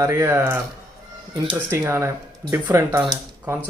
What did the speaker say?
நிறைய இன்ட்ரெஸ்டிங்கான டிஃப்ரெண்ட்டான கான்செப்ட்.